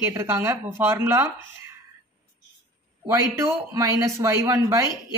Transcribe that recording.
கேட்டிருக்காங்க. இப்போ formula y2 minus y1 by.